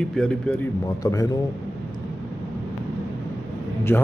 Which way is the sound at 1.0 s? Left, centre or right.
Centre.